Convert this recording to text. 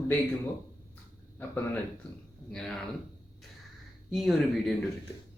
Food കഴിക്കുമ്പോൾ അപ്പം തന്നെ എടുത്ത്. അങ്ങനെയാണ് ഈ ഒരു വീഡിയോന്റെ ഒരു ഇത്.